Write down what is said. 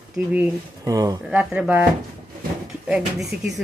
Tiffin, রাত্রে ভাত, একদিন দিছি।